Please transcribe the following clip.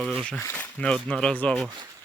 Вже неодноразово.